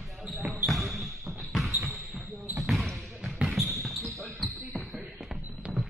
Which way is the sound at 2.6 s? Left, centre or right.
Centre.